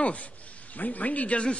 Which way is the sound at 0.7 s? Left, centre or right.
Left.